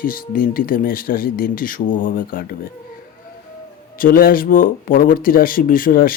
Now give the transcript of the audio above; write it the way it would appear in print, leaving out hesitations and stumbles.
দিনটিতে মেষ রাশির দিনটি শুভভাবে কাটবে। চলে আসবো পরবর্তী রাশি বৃষ রাশি।